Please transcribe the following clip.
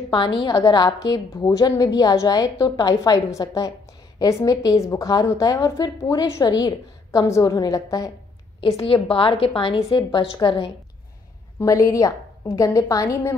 पानी अगर आपके भोजन में भी आ जाए तो टाइफाइड हो सकता है। इसमें तेज़ बुखार होता है और फिर पूरे शरीर कमज़ोर होने लगता है। इसलिए बाढ़ के पानी से बचकर रहें। मलेरिया, गंदे पानी में।